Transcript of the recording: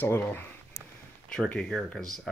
It's a little tricky here because